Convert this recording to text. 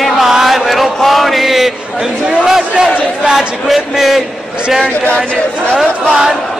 My Little Pony, and do my desert magic with me, sharing kindness, so fun.